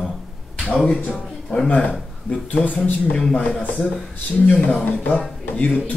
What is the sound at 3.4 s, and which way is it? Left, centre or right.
Speech, left.